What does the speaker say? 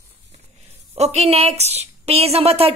Okay, next page number.